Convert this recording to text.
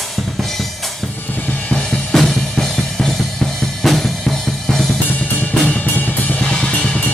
(no speech)